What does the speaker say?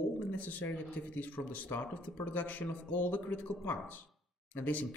All the necessary activities from the start of the production of all the critical parts. And this